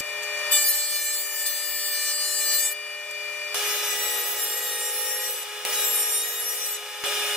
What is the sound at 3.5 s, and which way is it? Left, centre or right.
Wood, centre.